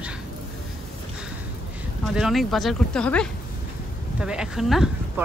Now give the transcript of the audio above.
আমাদের অনেক বাজার করতে হবে, তবে এখন না, পরে।